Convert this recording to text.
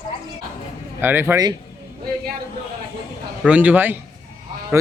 Referee Ranju ভাই।